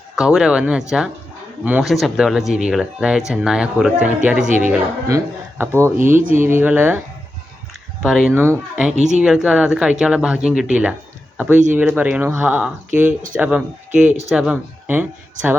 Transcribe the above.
കൗരവം എന്ന് വെച്ചാൽ മോശം ശബ്ദമുള്ള ജീവികൾ, അതായത് ചെന്നായ, കുറുക്കൻ ഇത്യാദി ജീവികൾ. അപ്പോൾ ഈ ജീവികൾ പറയുന്നു, ഈ ജീവികൾക്ക് അത് കഴിക്കാനുള്ള ഭാഗ്യം കിട്ടിയില്ല. അപ്പോൾ ഈ ജീവികൾ പറയുന്നു, ഹാ കേ ശവം കേ ശവം, ശവം.